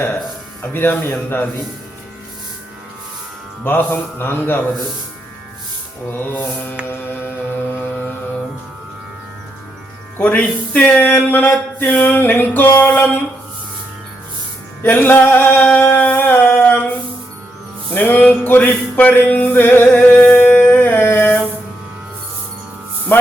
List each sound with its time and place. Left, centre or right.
0.6 s music: left
3.6 s music: left
6.1 s music: left
10.2 s speech: left
11.1 s music: left
14.8 s a sound: left
17.9 s music: left
20.7 s a sound: left